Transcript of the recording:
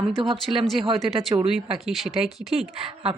আমি তো ভাবছিলাম যে হয়তো এটা চড়ুই পাখি, সেটাই কি ঠিক?